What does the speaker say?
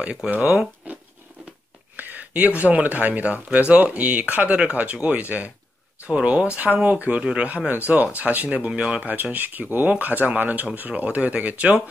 있고요. 이게 구성물의 다입니다. 그래서 이 카드를 가지고 이제 서로 상호 교류를 하면서 자신의 문명을 발전시키고 가장 많은 점수를 얻어야 되겠죠.